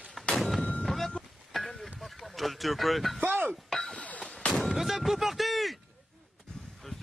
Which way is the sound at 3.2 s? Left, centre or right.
Right.